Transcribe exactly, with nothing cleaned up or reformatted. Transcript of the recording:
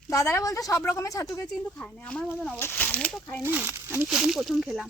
দাদারা বলছে সব রকমের ছাতু খেয়েছি কিন্তু খাই না, আমার মতন অবস্থা। আমিও তো খাই নাই, আমি সেদিন প্রথম খেলাম।